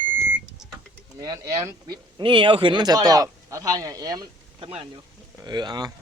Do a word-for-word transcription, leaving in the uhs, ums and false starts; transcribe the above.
แม่นแอร์มันปิด นี่เอาขึ้นมันสตอบ เอาทางอย่างแอร์มันทำงานอยู่ เออเอา